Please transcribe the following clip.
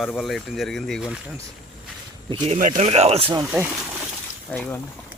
ఆరు బల్ల వేయటం జరిగింది. ఇదిగోండి ఫ్రెండ్స్, మీకు ఏ మెటీరియల్ కావాల్సి ఉంటాయి. అయిగోండి.